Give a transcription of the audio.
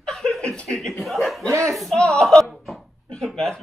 Yes! Oh.